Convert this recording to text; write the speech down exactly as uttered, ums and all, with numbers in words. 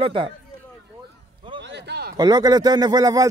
Pelota. Colóquele usted donde fue la falta.